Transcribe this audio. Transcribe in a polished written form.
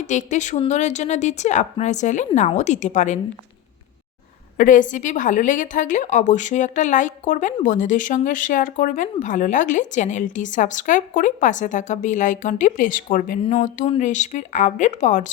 দেখতে সুন্দরের জন্য দিচ্ছি, আপনারা চাইলে নাও দিতে পারেন। রেসিপি ভালো লেগে থাকলে অবশ্যই একটা লাইক করবেন, বন্ধুদের সঙ্গে শেয়ার করবেন। ভালো লাগলে চ্যানেলটি সাবস্ক্রাইব করে পাশে থাকা বেল আইকনটি প্রেস করবেন নতুন রেসিপির আপডেট পাওয়ার।